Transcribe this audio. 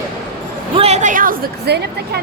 Buraya da yazdık. Zeynep de kendi